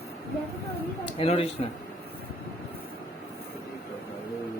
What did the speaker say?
এ নড়িস না।